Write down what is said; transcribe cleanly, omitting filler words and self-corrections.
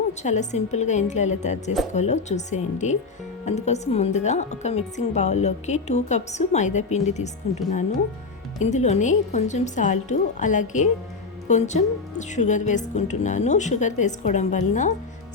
చాలా సింపుల్గా ఇంట్లో ఎలా తయారు చేసుకోవాలో చూసేయండి. అందుకోసం ముందుగా ఒక మిక్సింగ్ బౌల్లోకి 2 కప్స్ మైదా పిండి తీసుకుంటున్నాను. ఇందులోనే కొంచెం సాల్టు అలాగే కొంచెం షుగర్ వేసుకుంటున్నాను. షుగర్ వేసుకోవడం వలన